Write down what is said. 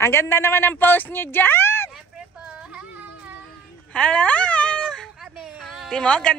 Ang ganda naman ng post niyo dyan. Siyempre po. Hi! Hello! Kami. Timo, ganda.